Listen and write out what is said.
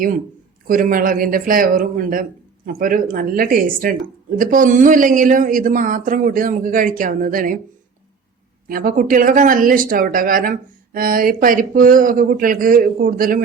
കുരുമുളകിന്റെ ഫ്ലേവറും ഉണ്ട്. അപ്പോൾ ഒരു നല്ല ടേസ്റ്റ് ഉണ്ട്. ഇതിപ്പോൾ ഒന്നുമില്ലെങ്കിലും ഇത് മാത്രം കൂട്ടി നമുക്ക് കഴിക്കാവുന്നതാണ്. അപ്പോൾ കുട്ടികൾക്കൊക്കെ നല്ല ഇഷ്ടമാവും കേട്ടോ. കാരണം ഈ പരിപ്പ് ഒക്കെ കുട്ടികൾക്ക് കൂടുതലും.